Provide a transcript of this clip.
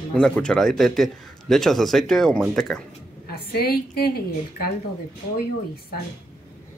Una cucharadita, ¿le echas aceite o manteca? Aceite y el caldo de pollo y sal.